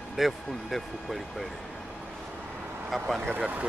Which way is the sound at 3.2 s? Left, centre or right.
Right.